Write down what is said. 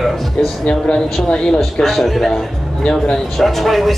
Jest nieograniczona ilość Keshagra. Nieograniczona.